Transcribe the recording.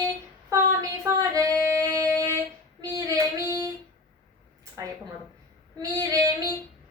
Fa, mi, fa, re, mi, re, mi. Ay, yapamadım. Mi, re, mi.